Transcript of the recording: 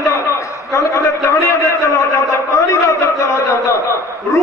کنک دے دانیاں تے چلا جاندا، پانی دا اثر چلا جاندا۔